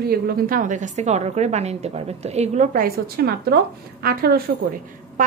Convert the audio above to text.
এগুলো কিন্তু আমাদের কাছ থেকে অর্ডার করে বানিয়ে নিতে পারবেন। তো এগুলোর প্রাইস হচ্ছে মাত্র 1800 করে।